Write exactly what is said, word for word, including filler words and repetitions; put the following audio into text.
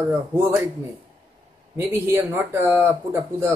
whoever it may. Maybe he have not uh, put up to the.